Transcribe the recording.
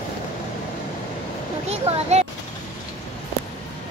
Ki kora de?